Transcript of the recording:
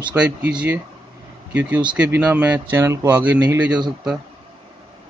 Subscribe कीजिए, क्योंकि उसके बिना मैं चैनल को आगे नहीं ले जा सकता।